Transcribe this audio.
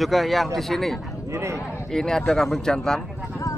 Juga yang di sini. Ini ada kambing jantan.